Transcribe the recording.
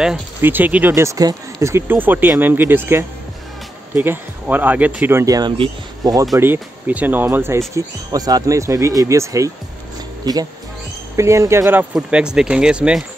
पीछे की जो डिस्क है इसकी 240 mm की डिस्क है, ठीक है, और आगे 320 mm की, बहुत बड़ी है, पीछे नॉर्मल साइज़ की, और साथ में इसमें भी ABS है ही, ठीक है। पिलियन के अगर आप फुट पैक्स देखेंगे इसमें।